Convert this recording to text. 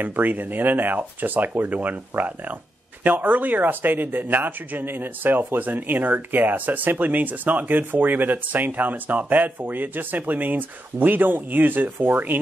And breathing in and out just like we're doing right now. Now, earlier I stated that nitrogen in itself was an inert gas. That simply means it's not good for you, but at the same time it's not bad for you. It just simply means we don't use it for any